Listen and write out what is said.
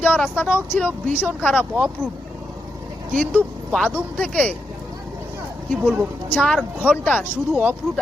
যাওয়ার রাস্তাটাও ছিল ভীষণ খারাপ, অফরুট, কিন্তু পাদুম থেকে কি বলবো 4 ঘন্টা শুধু অফরুট।